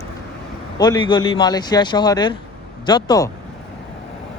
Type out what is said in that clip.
অলিগলি Malaysia শহরের যত।